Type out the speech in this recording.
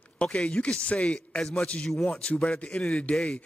Okay, you can say as much as you want to, but at the end of the day,